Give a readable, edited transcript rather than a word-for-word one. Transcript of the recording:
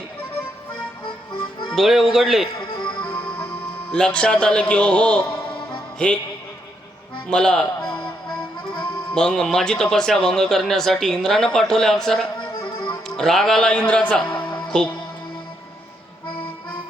डोळे उघडले, लक्षात आलं की ओहो, हे मला भंग, माझी तपस्या भंग करण्यासाठी इंद्रानं पाठवले अप्सरा. राग आला इंद्राचा खूप.